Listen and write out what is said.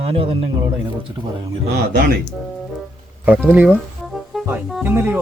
ഞാനും അതന്നെ നിങ്ങളോട് അതിനെ കുറിച്ചിട്ട് പറയാൻ ആ, അതാണ്. കണക്കിന് ലീവാ? ആ, എനിക്കിന്ന് ലീവ്.